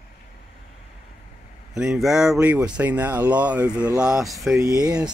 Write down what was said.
And invariably, we've seen that a lot over the last few years.